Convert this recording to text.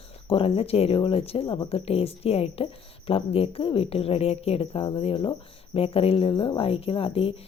കുറഞ്ഞ ചേരുവകൾ വെച്ച് നമുക്ക് ടേസ്റ്റി ആയിട്ട് പ്ലം കേക്ക് വീട്ടിൽ റെഡിയാക്കി എടുക്കാവുന്നതേ ഉള്ളൂ. ബേക്കറിയിൽ നിന്ന് വാങ്ങിക്കുന്ന അതേ